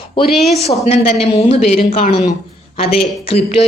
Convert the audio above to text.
ഒരേ സ്വപ്നം തന്നെ മൂന്ന് പേരും കാണുന്നു. അതെ, ക്രിപ്റ്റോ.